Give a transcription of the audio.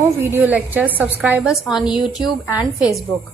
More video lectures, subscribe us on YouTube and Facebook.